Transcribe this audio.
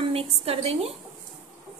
Mix कर देंगे।